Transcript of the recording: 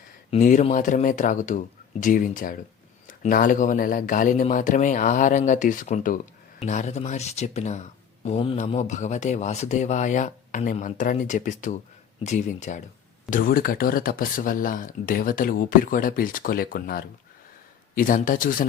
నీరు మాత్రమే త్రాగుతూ జీవించాడు. నాలుగవ నెల గాలిని మాత్రమే ఆహారంగా తీసుకుంటూ నారద మహర్షి చెప్పిన ఓం నమో భగవతే వాసుదేవాయ అనే మంత్రాన్ని జపిస్తూ జీవించాడు. ధ్రువుడి కఠోర తపస్సు వల్ల దేవతలు ఊపిరి కూడా పీల్చుకోలేకున్నారు. ఇదంతా చూసిన